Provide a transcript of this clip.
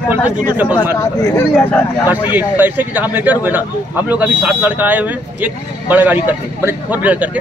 खोल के दो दो चप्पल मार। बस ये पैसे की जहाँ मैटर हुए ना, हम लोग अभी 7 लड़का आए हुए हैं, एक बड़ा गाड़ी करके, मैंने फोर व्हीलर करके।